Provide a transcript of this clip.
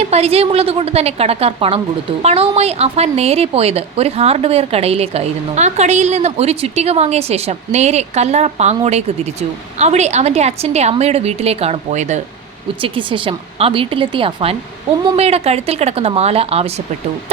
പരിചയമുള്ളത് കൊണ്ട് തന്നെ കടക്കാർ പണം കൊടുത്തു. പണവുമായി അഫാൻ നേരെ പോയത് ഒരു ഹാർഡ്വെയർ കടയിലേക്കായിരുന്നു. ആ കടയിൽ നിന്നും ഒരു ചുറ്റിക വാങ്ങിയ ശേഷം നേരെ കല്ലറ പാങ്ങോടേക്ക് തിരിച്ചു. അവിടെ അവന്റെ അച്ഛന്റെ അമ്മയുടെ വീട്ടിലേക്കാണ് പോയത്. ഉച്ചയ്ക്ക് ശേഷം ആ വീട്ടിലെത്തിയ അഫാൻ ഉമ്മുമ്മയുടെ കഴുത്തിൽ കിടക്കുന്ന മാല ആവശ്യപ്പെട്ടു.